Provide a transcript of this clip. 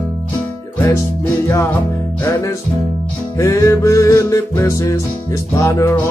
He raised me up and His heavenly places, His banner.